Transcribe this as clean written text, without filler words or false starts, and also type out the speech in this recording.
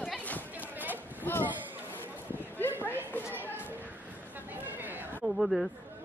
Over this.